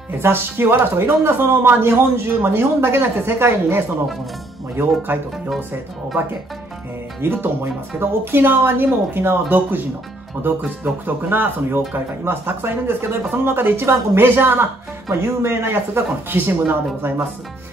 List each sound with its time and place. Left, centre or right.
0.2 s speech: right
4.7 s speech: right
7.2 s speech: right